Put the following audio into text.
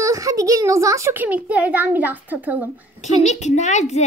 Hadi gelin o zaman şu kemiklerden biraz tatalım. Kemik nerede?